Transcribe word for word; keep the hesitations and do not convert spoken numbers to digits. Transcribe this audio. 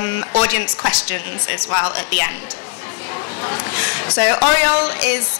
Audience questions as well at the end. So Oriol is